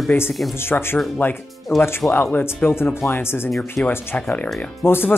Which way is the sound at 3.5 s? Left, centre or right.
Centre.